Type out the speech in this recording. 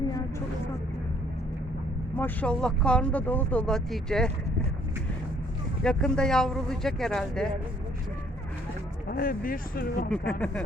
Ya çok tatlı. Maşallah karnı da dolu dolu Hatice. Yakında yavrulayacak herhalde. Hayır, bir sürü var.